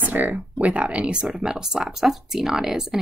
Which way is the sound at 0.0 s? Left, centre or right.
Right.